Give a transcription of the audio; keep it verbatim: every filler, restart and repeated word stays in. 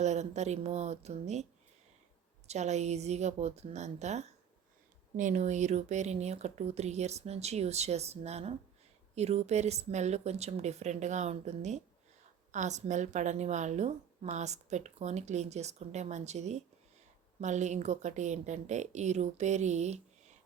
Colour అంతా remove అవుతుంది, చాలా ఈజీగా పోతుంది అంతా. నేను ఈ రూపేరిని ఒక two three years నుంచి యూస్ చేస్తున్నాను. ఈ రూపేరి స్మెల్ కొంచెం డిఫరెంట్గా ఉంటుంది. ఆ స్మెల్ పడని వాళ్ళు మాస్క్ పెట్టుకొని క్లీన్ చేసుకుంటే మంచిది. మళ్ళీ ఇంకొకటి ఏంటంటే ఈ రూపేరి.